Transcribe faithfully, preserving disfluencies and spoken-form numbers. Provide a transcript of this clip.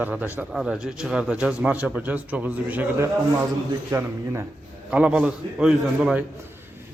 Arkadaşlar, aracı çıkartacağız, marş yapacağız çok hızlı bir şekilde. Onun lazım, dükkanım yine kalabalık. O yüzden dolayı.